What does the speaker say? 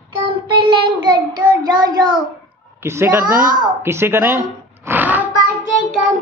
Complain कर दो, जाओ जाओ। किससे करते हैं? किससे करें? पापा से।